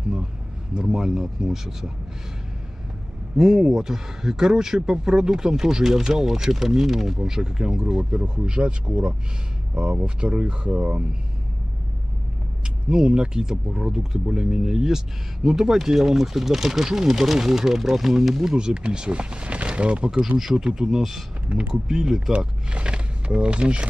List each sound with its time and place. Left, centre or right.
0.7 s speech: centre
3.3 s speech: centre
12.6 s speech: right
18.7 s speech: right
20.1 s speech: centre
21.5 s speech: right
21.8 s speech: centre
22.7 s speech: right